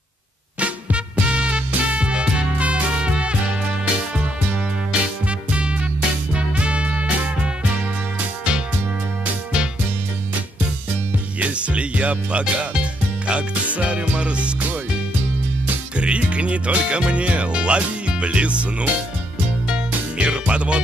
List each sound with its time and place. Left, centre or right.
0.6 s music: right
5.2 s music: right
11.3 s music: right
16.0 s music: right
20.2 s music: right